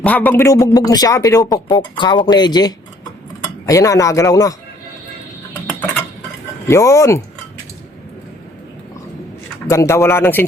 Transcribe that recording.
Habang binubugbog mo siya, pinupukpok, hawak ni AJ. Ayan na, nagalaw na. Yun! Ganda, wala nang.